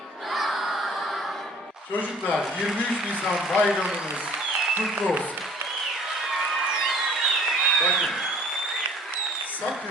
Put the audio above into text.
Çocuklar, 23 Nisan bayramınız kutlu olsun. Bakın, sakın.